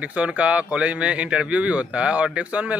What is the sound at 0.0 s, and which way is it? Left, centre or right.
Speech, right.